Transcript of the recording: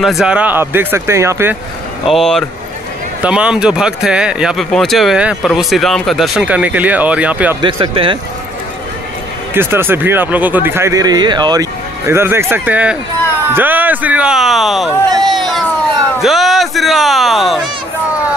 नज़ारा आप देख सकते हैं यहाँ पे। और तमाम जो भक्त हैं यहाँ पे पहुँचे हुए हैं प्रभु श्री राम का दर्शन करने के लिए। और यहाँ पे आप देख सकते हैं किस तरह से भीड़ आप लोगों को दिखाई दे रही है। और इधर देख सकते हैं, जय श्री राम, जय श्री राम।